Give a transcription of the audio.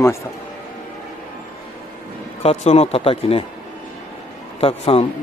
ました。カツオのたたきね、たくさん。